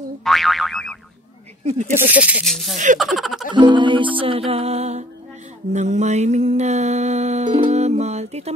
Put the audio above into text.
Kay sarap ng may minamahal. Tita.